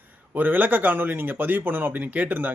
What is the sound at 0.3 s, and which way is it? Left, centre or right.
Speech, right.